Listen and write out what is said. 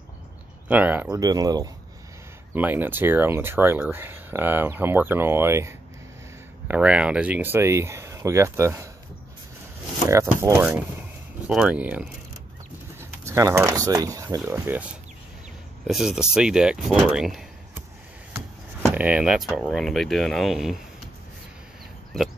All right, we're doing a little maintenance here on the trailer. I'm working my way around. As you can see, I got the flooring in. It's kind of hard to see. Let me do it like this. This is the SeaDek flooring, and that's what we're going to be doing on the